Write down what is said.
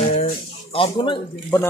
आपको ना बना।